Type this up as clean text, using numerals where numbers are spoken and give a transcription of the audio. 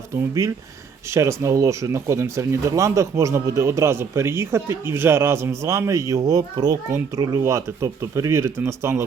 Автомобіль. Ще раз наголошую, знаходимося в Нідерландах, можна буде одразу переїхати і вже разом з вами його проконтролювати. Тобто перевірити на стан.